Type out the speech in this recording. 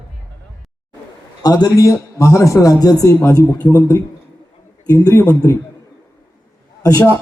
आदरणीय महाराष्ट्र राज्याचे माजी मुख्यमंत्री, केंद्रीय मंत्री अशा.